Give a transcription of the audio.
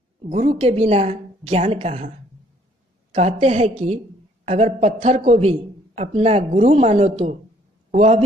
गुरु के बिना ज्ञान कहाँ। कहते हैं कि अगर पत्थर को भी अपना गुरु मानो तो वह भी।